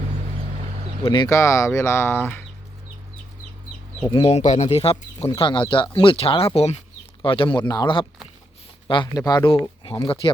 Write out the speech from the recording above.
วันนี้ก็เวลา6 โมง 8 นาทีครับค่อนข้างอาจจะมืดช้านะครับผม ก็จะหมดหนาวแล้วครับ ไปเดี๋ยวพาดูหอมกระเทียม